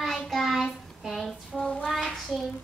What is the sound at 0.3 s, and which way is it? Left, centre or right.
Child singing, centre.